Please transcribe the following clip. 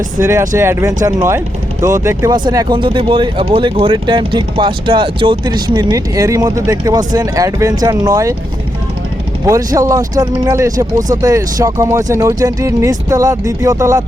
ছেড়ে আসে অ্যাডভেঞ্চার 9। তো দেখতে পাচ্ছেন এখন যদি বলি ঘড়ির টাইম ঠিক 5টা 34 মিনিট, এরই মধ্যে দেখতে পাচ্ছেন অ্যাডভেঞ্চার 9 বরিশাল লঞ্চ টার্মিনালে এসে পৌঁছাতে সক্ষম হয়েছে। নৌযানটির নিচতলা, দ্বিতীয় তলা,